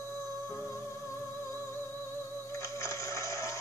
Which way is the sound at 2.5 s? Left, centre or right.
Left.